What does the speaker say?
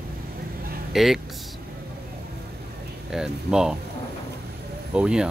Eggs and more over here.